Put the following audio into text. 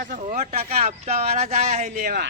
100% હપ્તા વાળા જ આયા હે લેવા.